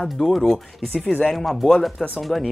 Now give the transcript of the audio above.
Adorou. E se fizerem uma boa adaptação do anime,